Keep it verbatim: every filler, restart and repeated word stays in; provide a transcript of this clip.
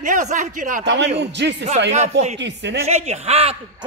Nem as árvores tiradas. Tá uma imundície isso aí, uma porquice, né? Cheio de rato.